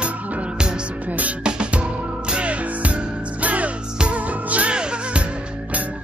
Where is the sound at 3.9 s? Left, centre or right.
Right.